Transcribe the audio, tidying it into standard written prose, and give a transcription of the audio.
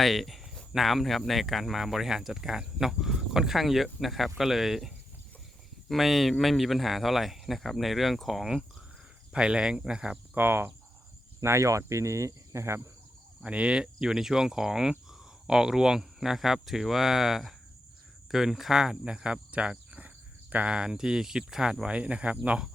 น้ำนะครับในการมาบริหารจัดการเนาะค่อนข้างเยอะนะครับ ก็เลย ไม่มีปัญหาเท่าไหร่นะครับ ในเรื่องของ ภัยแล้งนะครับ ก็ นาหยอดปีนี้นะครับ อันนี้อยู่ในช่วงของ ออกรวงนะครับ ถือว่า เกินคาดนะครับจาก การที่คิดคาดไว้นะครับเนาะ